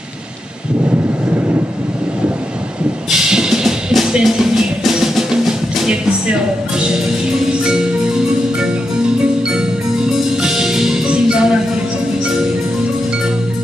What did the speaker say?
It's been 10 years, yet still I shed no tears. Seems all my fears have disappeared.